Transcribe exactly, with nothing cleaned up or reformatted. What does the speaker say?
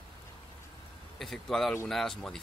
He efectuado algunas modificaciones.